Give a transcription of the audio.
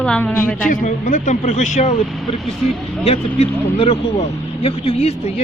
І чесно, мене там пригощали, перекусіть, я це підкупом не рахував. Я хотів їсти, я.